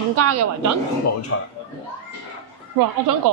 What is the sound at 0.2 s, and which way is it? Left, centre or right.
Speech, right.